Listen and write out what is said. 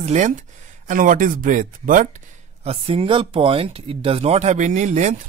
Length and what is breadth. But a single point, it does not have any length.